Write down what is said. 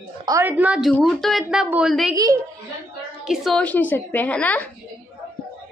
और इतना झूठ तो इतना बोल देगी कि सोच नहीं सकते, है ना।